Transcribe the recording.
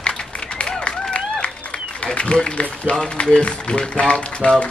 I couldn't have done this without the